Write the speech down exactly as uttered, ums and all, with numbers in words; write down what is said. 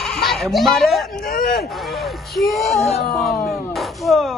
Mare. No. Oh.